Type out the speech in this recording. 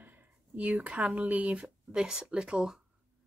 You can leave this little